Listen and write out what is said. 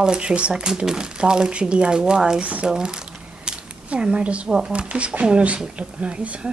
Dollar Tree so I can do Dollar Tree DIYs. So yeah, I might as well. Oh, these corners would look nice, huh?